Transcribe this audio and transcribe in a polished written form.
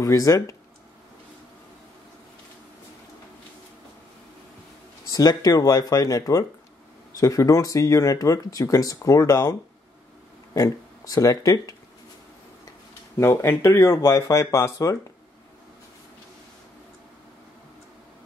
Wizard. Select your Wi-Fi network. So if you don't see your network, you can scroll down and select it. Now enter your Wi-Fi password.